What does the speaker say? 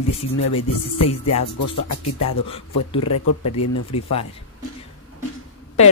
19, 16 de agosto ha quedado, fue tu récord perdiendo en Free Fire.